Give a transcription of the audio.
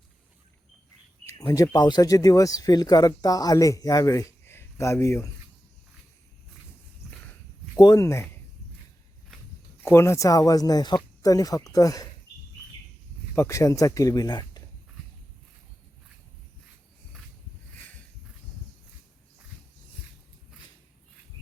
म्हणजे पावसाचे दिवस फील करता आले यावेळी गावी येऊन. कोण नाही, कोणाचा आवाज नाही, फक्त आणि फक्त पक्ष्यांचा किलबिलाट.